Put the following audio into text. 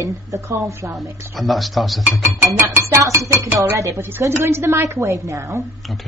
The cornflour mixture. And that starts to thicken. And that starts to thicken already, but it's going to go into the microwave now. Okay.